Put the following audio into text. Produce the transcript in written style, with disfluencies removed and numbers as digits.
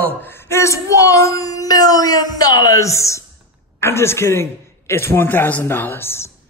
Is $1 million. I'm just kidding. It's $1,000.